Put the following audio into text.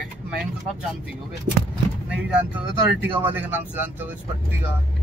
मयंक को तो आप जानते ही होगे, नहीं भी जानते होगे तो अर्टिगा वाले के नाम से जानते होगे, इस पट्टी का।